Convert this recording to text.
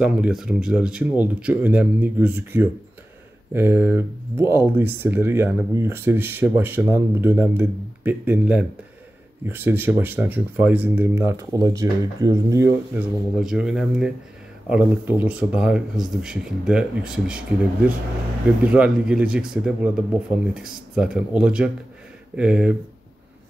İstanbul yatırımcılar için oldukça önemli gözüküyor. Bu aldığı hisseleri, yani bu yükselişe başlanan bu dönemde beklenilen yükselişe başlanan, çünkü faiz indiriminin artık olacağı görünüyor. Ne zaman olacağı önemli. Aralıkta olursa daha hızlı bir şekilde yükseliş gelebilir. Ve bir rally gelecekse de burada BOFA'nın etkisi zaten olacak.